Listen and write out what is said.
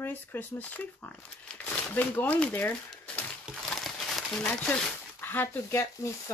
Christmas Tree Farm. I've been going there and I just had to get me